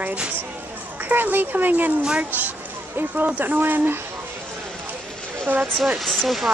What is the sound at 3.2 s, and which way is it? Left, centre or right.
Speech, right.